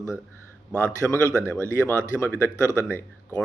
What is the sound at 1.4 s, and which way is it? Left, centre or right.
Speech, right.